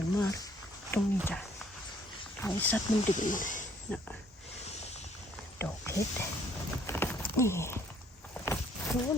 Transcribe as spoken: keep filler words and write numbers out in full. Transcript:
มาตรงนี้จ้ะ รอยสัตว์มันเดินนะ ดอกเห็ด นี่ โอ้